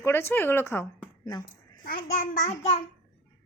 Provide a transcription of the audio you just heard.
করেছো, এগুলো খাও, নাও। বাদাম বাদাম।